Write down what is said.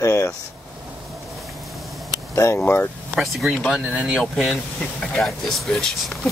Ass. Dang, Mark. Press the green button and then the pin. I got this, bitch.